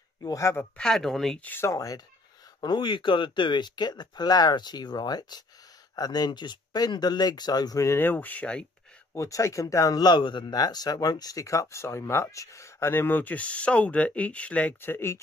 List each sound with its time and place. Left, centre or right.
0.4 s speech: left
0.7 s speech: centre
1.4 s speech: left
1.7 s speech: left
2.6 s speech: left
7.8 s speech: left; by 8.6 s centre
9.1 s speech: left; by 14.8 s centre
14.8 s speech: left